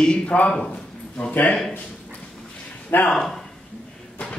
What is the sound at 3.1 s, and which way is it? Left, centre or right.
Speech, centre.